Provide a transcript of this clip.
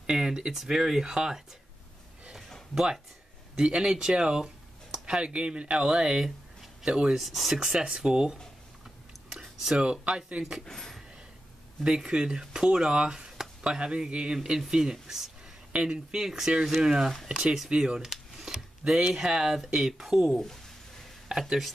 And it's very hot. But the NHL had a game in LA that was successful. So I think they could pull it off by having a game in Phoenix. And in Phoenix, Arizona, at Chase Field, they have a pool at their